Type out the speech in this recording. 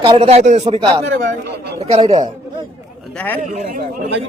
কার এটা দেখাইতে ছবি কার? এটা কার এটা? দেখেন।